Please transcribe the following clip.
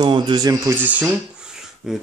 En deuxième position.